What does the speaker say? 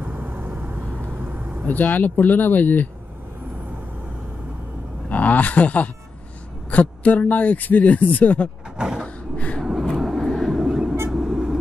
जायला पडलं नाही पाहिजे. खतरनाक एक्सपिरियन्स.